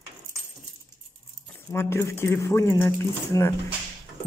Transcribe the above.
Смотрю, в телефоне написано.